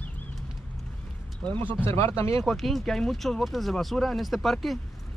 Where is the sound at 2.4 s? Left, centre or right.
Centre.